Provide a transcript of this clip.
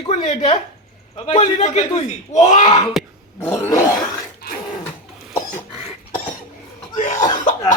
করলি এটা? করলি না কি তুই? ও!